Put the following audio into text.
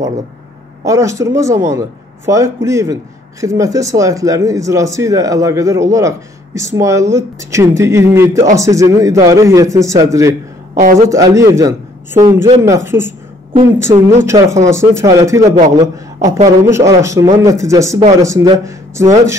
Aparılıb. Araşdırma zamanı Faiq Quliyevin xidmətə səlahiyyətlərinin icrası ilə əlaqədar olaraq İsmayıllı Tikinti 27 ASC-nin idarə heyətinin sədri Azad Əliyevdən sonuncuya məxsus qum çınqıl karxanasının fəaliyyəti ilə bağlı aparılmış araşdırmanın nəticəsi barəsində cinayət işi.